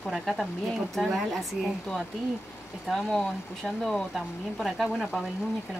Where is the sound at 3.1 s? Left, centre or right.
Centre.